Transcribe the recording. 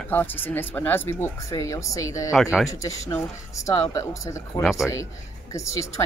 Parties in this one. As we walk through, you'll see the traditional style, but also the quality, because she's